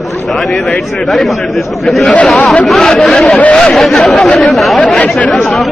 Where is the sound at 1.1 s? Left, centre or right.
Centre.